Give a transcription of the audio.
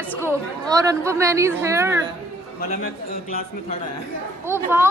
Let's go. और अनुपम man is here. मतलब मैं क्लास में थर्ड आया। ओ वाह।